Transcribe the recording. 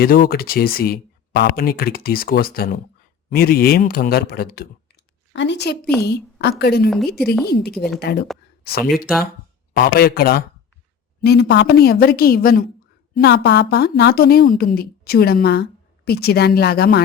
ఏదో ఒకటి చేసి పాపని ఇక్కడికి తీసుకువస్తాను. మీరు ఏం కంగారు పడద్దు. అని చెప్పి అక్కడి నుండి తిరిగి ఇంటికి వెళ్తాడు. సంయుక్త, పాప ఎక్కడా? నేను పాపని ఎవ్వరికీ ఇవ్వను. నా పాప నాతోనే ఉంటుంది. చూడమ్మా, పిచ్చిదానిలాగా.